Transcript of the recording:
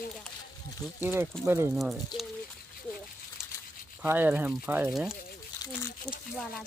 ઝૂકી રે, ખબર ન રે. ફાયર હેમ ફાયર હે.